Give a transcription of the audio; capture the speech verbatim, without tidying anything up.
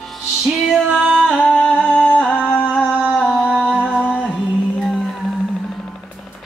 Sheila.